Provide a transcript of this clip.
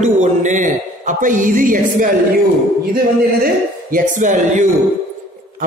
to 1. அப்ப இது X value, இது வந்து என்னது? X value.